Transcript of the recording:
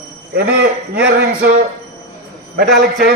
Any ear rings, metallic chain.